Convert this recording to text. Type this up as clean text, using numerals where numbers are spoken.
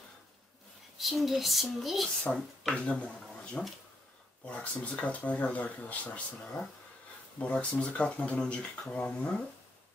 Şimdi. Sen elleme onu babacığım. Boraksımızı katmaya geldi arkadaşlar sıra. Boraksımızı katmadan önceki kıvamını.